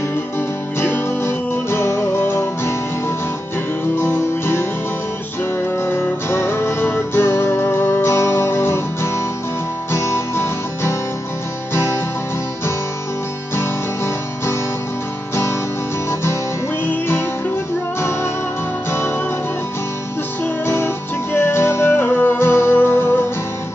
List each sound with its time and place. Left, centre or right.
0.7 s music: left
3.9 s music: left
5.8 s music: left
13.6 s music: left
18.9 s music: left
20.6 s music: left